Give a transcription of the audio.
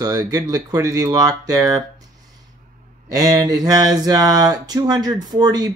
So a good liquidity lock there. And it has 240.